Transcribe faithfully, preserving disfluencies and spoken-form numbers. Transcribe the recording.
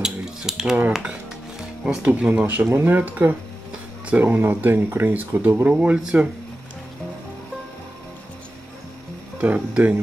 Так, наступна наша монетка. Це вона День українського добровольця. Так, День.